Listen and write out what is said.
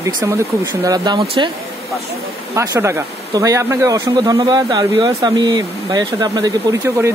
ফেব্রিক্সের মধ্যে খুবই সুন্দর। আর দাম হচ্ছে 500 টাকা। তো ভাই আপনাকে অসংখ্য ধন্যবাদ। আর ভিউয়ার্স, আমি ভাইয়ের সাথে আপনাদেরকে পরিচয় করে।